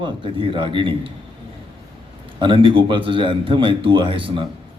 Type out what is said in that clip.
कधी रागिणी. आनंदी गोपाळचं जे अँथम आहे, तू आहेस ना.